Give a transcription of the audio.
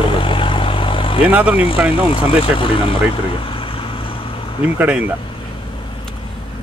ಕೊಡಬೇಕು. ಏನಾದರೂ ನಿಮ್ಮ ಕಡೆಯಿಂದ ಒಂದು ಸಂದೇಶ ಕೊಡಿ ನಮ್ಮ ರೈತರಿಗೆ, ನಿಮ್ಮ ಕಡೆಯಿಂದ.